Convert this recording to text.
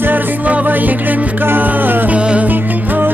Слова и клинка.